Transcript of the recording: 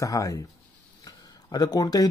आहे. आता कोणत्याही